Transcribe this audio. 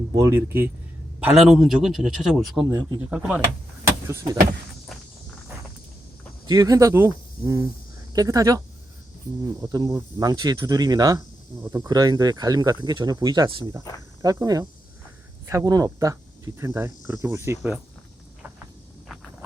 뭘 이렇게 발라놓은 흔적은 전혀 찾아볼 수가 없네요. 굉장히 깔끔하네요. 좋습니다. 뒤에 휀다도 깨끗하죠? 어떤 뭐 망치의 두드림이나 어떤 그라인더의 갈림 같은 게 전혀 보이지 않습니다. 깔끔해요. 사고는 없다. 뒷 휀다에 그렇게 볼 수 있고요.